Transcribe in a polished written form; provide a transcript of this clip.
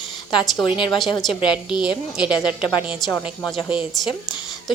তো আজকে অরিনের বাসায় হচ্ছে ব্রেড দিয়ে এই ডেজার্টটা বানিয়েছে, অনেক মজা হয়েছে। তো।